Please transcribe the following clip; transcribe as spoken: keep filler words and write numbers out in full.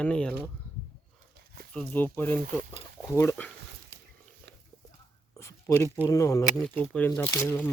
नाही याला. तर जोपर्यंत खोड परिपूर्ण होणार नाही तोपर्यंत आपल्याला.